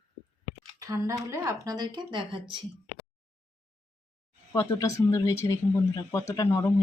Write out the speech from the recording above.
ঠান্ডা হলে আপনাদেরকে দেখাচ্ছি। কতটা সুন্দর হয়েছে দেখুন বন্ধুরা, কতটা নরম।